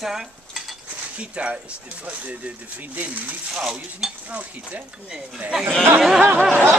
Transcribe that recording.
Gita is de vriendin, niet vrouw. Jullie zijn niet getrouwd, Giet, hè? Nee. Nee.